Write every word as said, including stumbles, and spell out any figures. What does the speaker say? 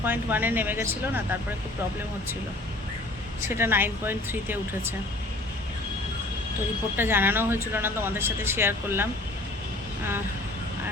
Point ওয়ানে নেমে গেছিলো না, তারপরে খুব প্রবলেম হচ্ছিলো, সেটা নাইন পয়েন্ট থ্রিতে উঠেছে। তো রিপোর্টটা জানানো হয়েছিল না, তোমাদের সাথে শেয়ার করলাম। আর।